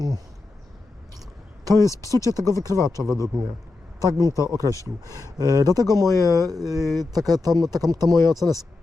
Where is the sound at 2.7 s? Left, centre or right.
Left.